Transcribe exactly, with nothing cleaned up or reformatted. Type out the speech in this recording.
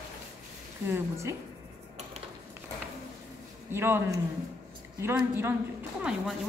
그 뭐지? 이런 이런 이런 조금만 요만.